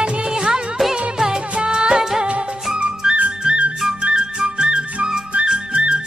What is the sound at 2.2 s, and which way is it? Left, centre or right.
Music, right.